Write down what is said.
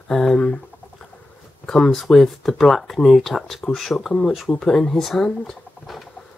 Comes with the black new tactical shotgun, which we'll put in his hand.